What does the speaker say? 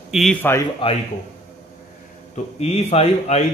E5I को। तो E5I।